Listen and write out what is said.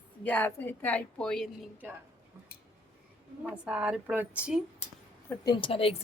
Gas అయితే అయిపోయింది. ఇంకా మా సార్ ఇప్పుడు వచ్చి పట్టించాలి ఎగ్స్.